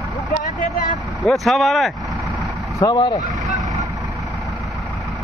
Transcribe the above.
वो 6 बार है, 6 बार है।